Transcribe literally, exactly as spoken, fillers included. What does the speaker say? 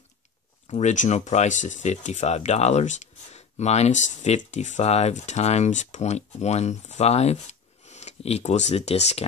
Original price is fifty-five dollars minus fifty-five times zero point one five equals the discount.